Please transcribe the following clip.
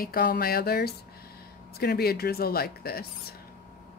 Make all my others. It's going to be a drizzle like this.